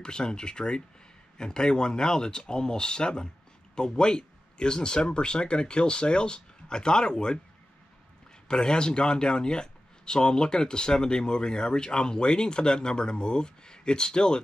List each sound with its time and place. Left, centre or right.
0.0 s speech: left
8.5 s speech: left